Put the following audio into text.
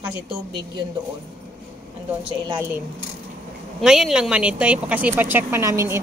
Kasi tubig yun doon. Andoon sa ilalim. Ngayon lang man ito, eh, kasi pa-check pa namin ito.